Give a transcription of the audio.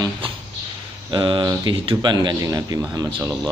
Kehidupan Kanjeng Nabi Muhammad SAW.